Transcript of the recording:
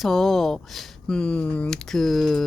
그.